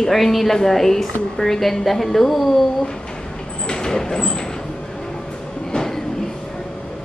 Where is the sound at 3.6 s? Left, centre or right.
Left.